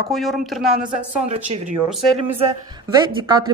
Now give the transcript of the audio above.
Koyuyorum tırnağınıza, sonra çeviriyoruz elimize ve dikkatli.